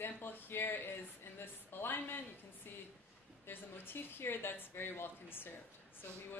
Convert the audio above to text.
Example here is in this alignment, you can see there's a motif here that's very well conserved. So we would